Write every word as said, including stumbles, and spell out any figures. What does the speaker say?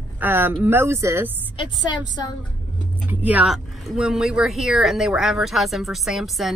Um, Moses. It's Samsung. Yeah, when we were here and they were advertising for Samsung.